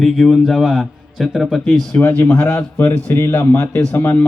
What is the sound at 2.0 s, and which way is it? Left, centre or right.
Speech, left.